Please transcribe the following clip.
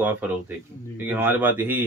और फ़रोग़ देगी, क्योंकि हमारे बात यही।